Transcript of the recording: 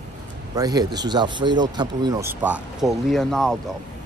Right here, this was Alfredo Temperino's spot called Leonardo.